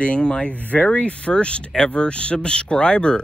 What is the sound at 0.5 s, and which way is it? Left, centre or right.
Speech, left.